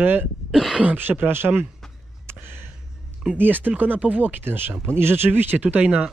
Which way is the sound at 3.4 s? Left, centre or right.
Right.